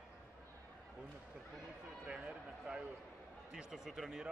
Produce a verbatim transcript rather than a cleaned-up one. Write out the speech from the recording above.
Onda Karpunicovi treneri na kraju, ti što su trenirali,